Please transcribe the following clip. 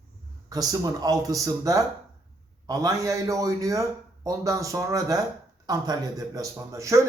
Kasım'ın 6'sında Alanya ile oynuyor. Ondan sonra da Antalya deplasmanında. Şöyle.